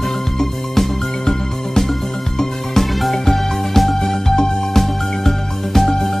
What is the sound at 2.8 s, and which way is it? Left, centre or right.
Music, centre.